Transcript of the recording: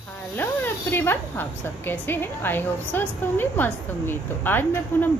Hello everyone, आप सब कैसे हैं? I hope स्वस्थ होंगे, मस्त होंगे। तो आज मैं पूनम।